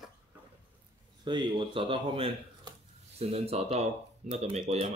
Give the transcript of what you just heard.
所以我找到后面只能找到那个美国亚马。